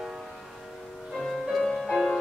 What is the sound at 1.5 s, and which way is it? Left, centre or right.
Music, centre.